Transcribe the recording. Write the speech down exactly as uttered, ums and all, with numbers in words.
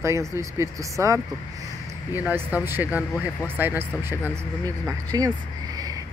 Montanhas do Espírito Santo. E nós estamos chegando, vou reforçar aí, nós estamos chegando em Domingos Martins.